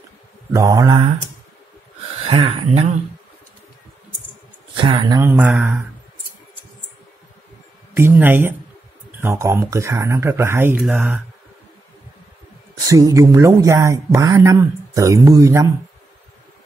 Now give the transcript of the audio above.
Đó là khả năng mà pin này nó có một cái khả năng rất là hay là sử dụng lâu dài 3 năm tới 10 năm.